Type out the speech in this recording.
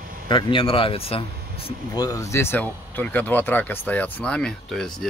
Как мне нравится. Вот здесь только два трака стоят с нами. То есть здесь.